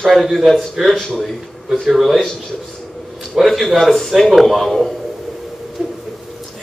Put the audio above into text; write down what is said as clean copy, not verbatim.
Try to do that spiritually with your relationships. What if you got a single model?